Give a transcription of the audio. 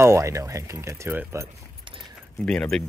Oh, I know Hank can get to it, but being a big